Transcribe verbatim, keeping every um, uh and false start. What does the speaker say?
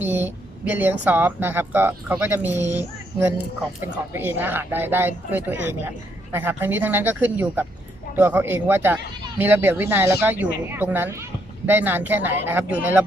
มีเบี้ยเลี้ยงซ้อมนะครับ ก็เขาก็จะมีเงินของเป็นของตัวเองและหาได้ได้ด้วยตัวเองแล้วนะครับ ทั้งนี้ทั้งนั้นก็ขึ้นอยู่กับตัวเขาเองว่าจะมีระเบียบวินัยแล้วก็อยู่ตรงนั้นได้นานแค่ไหนนะครับ อยู่ในระ